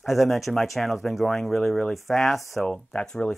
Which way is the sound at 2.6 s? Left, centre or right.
Centre.